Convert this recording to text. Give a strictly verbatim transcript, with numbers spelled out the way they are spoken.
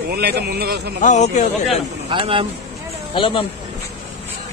Okay okay. Hi ma'am. Hello ma'am.